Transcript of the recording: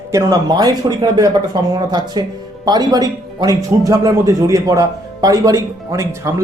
কেননা মায়ের শরীর খারাপের ব্যাপারটা সম্ভাবনা থাকছে। পারিবারিক অনেক ঝুট ঝামেলার মধ্যে জড়িয়ে পড়া, পারিবারিক অনেক ঝামেলা।